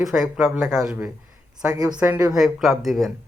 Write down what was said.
5 club লেখা আসবে। Shakib 75 club দিবেন।